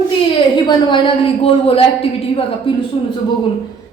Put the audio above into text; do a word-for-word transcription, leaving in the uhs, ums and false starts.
ती ही बनवायला लागली गोल गोल ॲक्टिव्हिटी. बघा पिलू सोनूचं बघून.